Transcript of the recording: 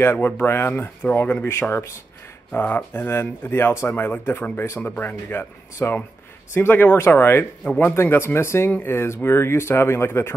Get what brand, they're all going to be Sharpz. And then the outside might look different based on the brand you get. So seems like it works all right. One thing that's missing is we're used to having like the